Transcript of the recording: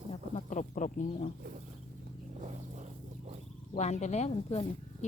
เราก็มากรบๆอย่างนี้เอา หวานไปแล้วเพื่อนๆ